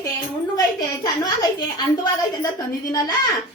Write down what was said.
ನುಣ್ಣಗೈತೆ, ಚೆನ್ನಾಗೈತೆ, ಅಂದವಾಗೈತೆ ಅಂತ ತಂದಿದ್ದೀನಲ್ಲ.